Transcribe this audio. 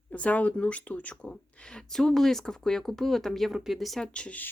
За одну штучку. Цю блискавку я купила там євро 50 чи.